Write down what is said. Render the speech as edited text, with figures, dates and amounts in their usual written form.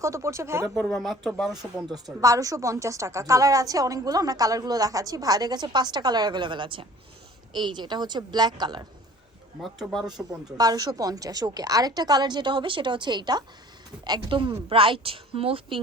কত পড়ছে ভাই? এটা পড়বে মাত্র 1250 টাকা। 1250 টাকা। কালার আছে অনেকগুলো, আমরা কালারগুলো দেখাচ্ছি। ভাইদের কাছে পাঁচটা কালার অ্যাভেলেবেল আছে। এই যে এটা হচ্ছে ব্ল্যাক কালার। মাত্র 1250। 1250, ওকে। আরেকটা কালার যেটা হবে সেটা হচ্ছে এইটা, একদম bright move pink.